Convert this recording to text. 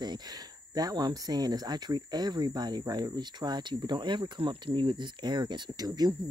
That what I'm saying is I treat everybody right, or at least try to, but don't ever come up to me with this arrogance. Do you